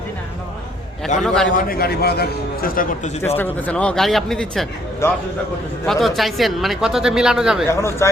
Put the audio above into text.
এখনো গাড়ি গাড়ি ভাড়া দেওয়ার চেষ্টা করতেছি। চেষ্টা করতেছেন। ও, গাড়ি আপনি দিচ্ছেন? দেওয়ার চেষ্টা করতেছি। কত চাইছেন, মানে কততে মিলানো যাবে? এখনো।